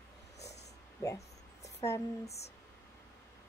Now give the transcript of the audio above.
With friends.